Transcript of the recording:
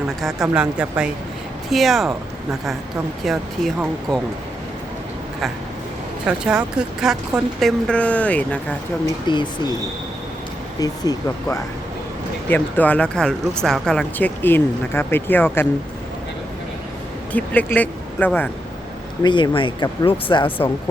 นะคะกำลังจะไปเที่ยวนะคะท่องเที่ยวที่ฮ่องกง ค่ะ เช้าเช้าๆคึกคักคนเต็มเลยนะคะ ช่วงนี้ตี 4ตี 4กว่าๆเตรียมตัวแล้วค่ะ ลูกสาวกำลังเช็คอินนะคะ ไปเที่ยวกันทริปเล็กๆ ระหว่าง แม่ใหญ่ใหม่กับลูกสาวสองคน